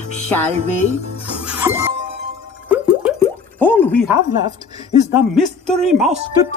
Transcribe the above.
Shall we? All we have left is the Mystery Mouse.